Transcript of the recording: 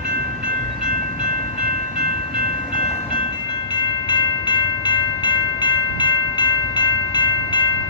(no speech)